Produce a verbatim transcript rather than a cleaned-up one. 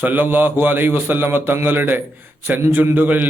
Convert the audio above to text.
സല്ലല്ലാഹു അലൈഹി വസല്ലമ തങ്ങളുടെ ചെഞ്ചുണ്ടുകളിൽ.